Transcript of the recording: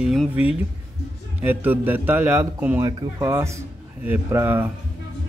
Em um vídeo é todo detalhado como é que eu faço, é para.